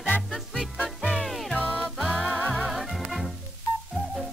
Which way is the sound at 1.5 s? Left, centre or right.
Left.